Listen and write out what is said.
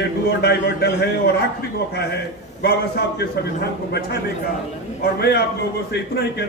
Do और die battle है और आखिरी मौका है बाबा साहब के संविधान को बचाने का। और मैं आप लोगों से इतना ही कहता।